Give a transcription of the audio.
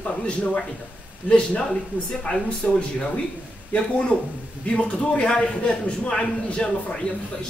إطار لجنة واحدة، لجنة للتنسيق على المستوى الجهوي، يكون بمقدورها إحداث مجموعة من اللجان الفرعية تحت.